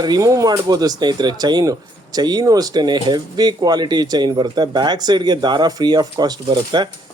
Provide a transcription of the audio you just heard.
Remove ಮಾಡ್ಬೋದು ಸ್ನೇಹಿತರೆ. Chain ಅಷ್ಟೇ, heavy quality chain ಬರುತ್ತೆ. ಬ್ಯಾಕ್ ಸೈಡ್ಗೆ ದಾರ free of cost ಬರುತ್ತೆ.